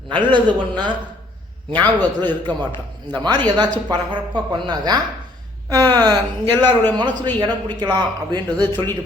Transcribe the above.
நல்லது பண்ணால் ஞாபகத்தில் இருக்க மாட்டோம். இந்த மாதிரி ஏதாச்சும் பரபரப்பாக பண்ணாதான் எல்லாருடைய மனசுலையும் இடம் பிடிக்கலாம் அப்படின்றத சொல்லிட்டு.